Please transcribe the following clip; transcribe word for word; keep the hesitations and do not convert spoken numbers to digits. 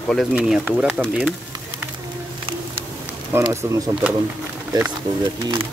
Caracoles miniatura también. Bueno, estos no son, perdón. Estos de aquí.